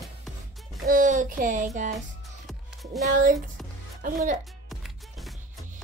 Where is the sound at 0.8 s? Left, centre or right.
Right.